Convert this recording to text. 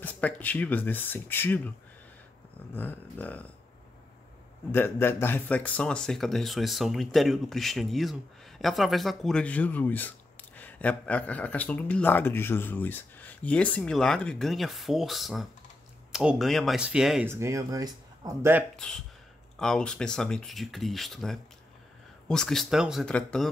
Perspectivas nesse sentido, né, da reflexão acerca da ressurreição no interior do cristianismo é através da cura de Jesus. É a questão do milagre de Jesus. E esse milagre ganha força, ou ganha mais fiéis, ganha mais adeptos aos pensamentos de Cristo, né? Os cristãos, entretanto,